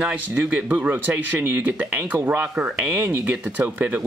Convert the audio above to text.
Nice. You do get boot rotation, you get the ankle rocker, and you get the toe pivot,